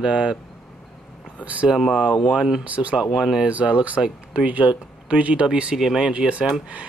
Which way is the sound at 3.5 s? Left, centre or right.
Right.